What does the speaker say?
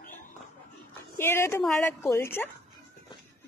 ये लो तुम्हारा कुलचा।